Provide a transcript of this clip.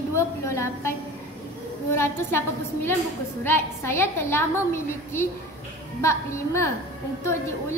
28 289 buku surat, saya telah memiliki bab 5 untuk diulang.